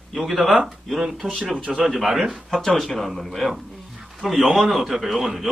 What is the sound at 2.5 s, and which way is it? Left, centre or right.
A man's voice, centre.